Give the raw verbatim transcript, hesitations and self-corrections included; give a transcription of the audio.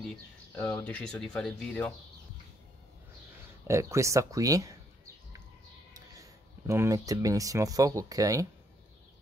Eh, ho deciso di fare il video. Eh, questa qui non mette benissimo a fuoco, ok.